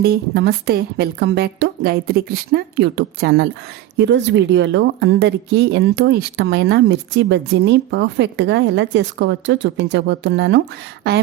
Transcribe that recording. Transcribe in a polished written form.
నమస్తే, welcome back to Gayatri Krishna YouTube channel. ఈరోజు వీడియోలో అందరికీ ఎంతో ఇష్టమైన మిర్చి బజ్జీని పర్ఫెక్ట్గా ఎలా చేసుకోవచ్చో చూపించబోతున్నాను.